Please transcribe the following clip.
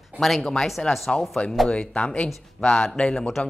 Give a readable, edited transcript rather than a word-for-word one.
Màn hình của máy sẽ là 6,18 inch và đây là một trong.